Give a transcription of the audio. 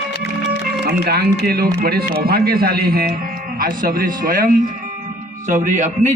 हम डांग के लोग बड़े सौभाग्यशाली हैं। आज सबरी स्वयं सबरी अपनी।